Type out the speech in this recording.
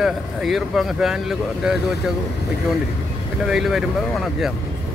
ഈർപ്പം അങ്ങ് ഫാനിൽ കൊണ്ട് ഇത് വെച്ച് വയ്ക്കൊണ്ടിരിക്കും. പിന്നെ വെയിൽ വരുമ്പോൾ ഉണക്കിയാൽ മതി.